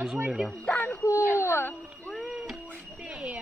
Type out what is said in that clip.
Zung le la. Dan khu.